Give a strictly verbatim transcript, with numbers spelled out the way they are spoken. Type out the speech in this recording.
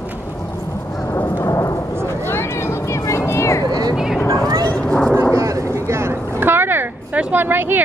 Carter, look at right there. Here. He got it. He got it. Carter, there's one right here.